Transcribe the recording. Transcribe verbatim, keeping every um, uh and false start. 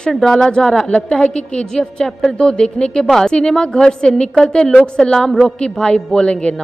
डाला जा रहा है। लगता है कि के जी एफ चैप्टर दो देखने के बाद सिनेमा घर से निकलते लोग सलाम रॉकी भाई बोलेंगे।